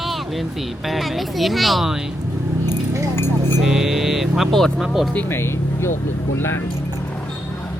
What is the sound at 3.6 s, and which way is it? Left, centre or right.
Vehicle, centre.